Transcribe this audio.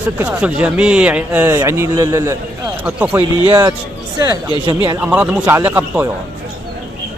كتقتل جميع يعني الطفيليات، سهلة. جميع الأمراض المتعلقة بالطيور.